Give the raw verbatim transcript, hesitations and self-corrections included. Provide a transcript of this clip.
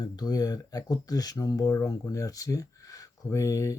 দুইয়ের একত্রিশ নম্বর অঙ্ক নিয়ে আসছি। খুবই।